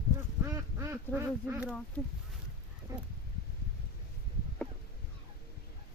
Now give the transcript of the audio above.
То треба зібрати.